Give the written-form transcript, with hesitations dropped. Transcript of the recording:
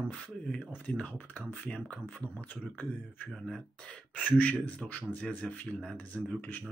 Auf den Hauptkampf, WM-Kampf nochmal zurückführen. Ne? Psyche ist doch schon sehr, sehr viel. Ne? Das sind wirklich